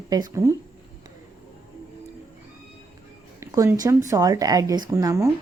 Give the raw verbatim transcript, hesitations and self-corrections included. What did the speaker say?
వేసుకుని కొంచెం salt add చేసుకుందాము.